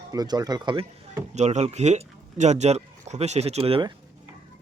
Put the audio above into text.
এগুলো জল টল খাবে, জল টল খেয়ে যার যার খোপে শেষে চলে যাবে।